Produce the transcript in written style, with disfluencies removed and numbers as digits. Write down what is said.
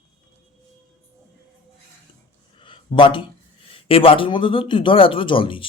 বাটি, এই বাটির মধ্যে তো তুই ধর এতটা জল দিয়েছিস।